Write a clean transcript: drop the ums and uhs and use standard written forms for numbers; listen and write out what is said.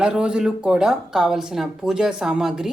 రోజులు కూడా కావలసిన పూజా సామాగ్రి.